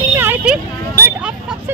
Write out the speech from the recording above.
में आई थी, बट अब सबसे।